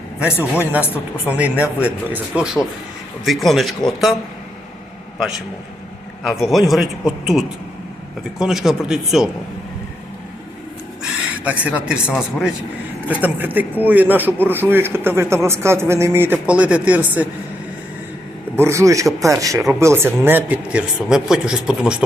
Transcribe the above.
Весь огонь у нас тут основний не видно. І за те, що віконечко отам, бачимо, а вогонь горить отут. А віконечко напроти цього. Так сира тирса у нас горить. Хтось там критикує нашу буржуєчку, та ви там розказуєте, ви не вмієте палити тирси. Буржуєчка перше робилася не під тирсу. Ми потім щось подумали, що